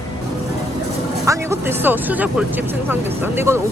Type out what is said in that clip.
아니, 이것도 있어. 수제 벌집 생삼겹살. 근데 이건